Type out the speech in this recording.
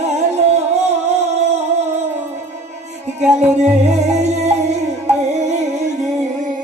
গেল রে।